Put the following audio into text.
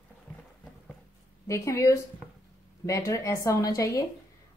देखें viewers, batter ऐसा होना चाहिए।